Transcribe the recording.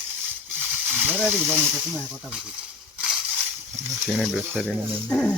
Sini besar ini.